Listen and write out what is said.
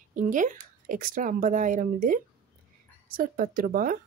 இங்கே எக்ஸ்ட்ரா 50,000 இது. ஸோ 10 ரூபா.